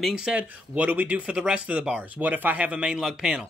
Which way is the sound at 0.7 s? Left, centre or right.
Right.